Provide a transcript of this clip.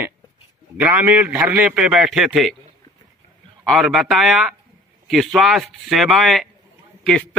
ग्रामीण धरने पे बैठे थे और बताया कि स्वास्थ्य सेवाएं किस।